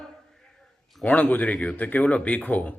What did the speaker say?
કોણ ગુજરી ગયું? તો કે ઓલો ભીખો.